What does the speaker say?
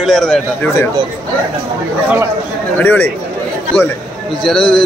അടിപൊളി പോലെ. വിജയുടെ.